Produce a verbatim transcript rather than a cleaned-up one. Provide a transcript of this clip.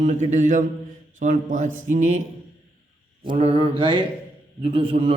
কেটে দিলাম, সমান পাঁচ তিনে পনেরোর গায়ে দুটো শূন্য।